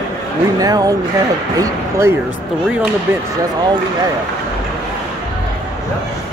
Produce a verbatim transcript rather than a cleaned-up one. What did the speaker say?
We now only have eight players, three on the bench. That's all we have.